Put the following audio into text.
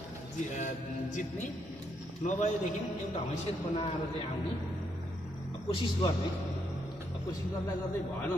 जित्ने, नभएदेखि एउटा हैसियत बनाएर चाहिँ आउने कोसिस गर्ने, कोसिस गर्दा गर्दै भएन।